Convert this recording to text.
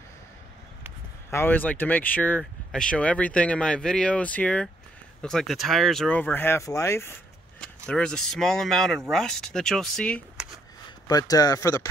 I always like to make sure I show everything in my videos here. Looks like the tires are over half life. There is a small amount of rust that you'll see, but for the